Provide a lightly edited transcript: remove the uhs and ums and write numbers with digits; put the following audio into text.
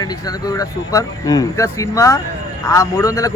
ఇచ్చినందుకు కూడా సూపర్. ఇంకా సినిమా ఆ 300.